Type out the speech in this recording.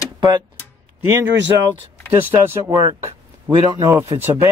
But the end result, this doesn't work. We don't know if it's a bad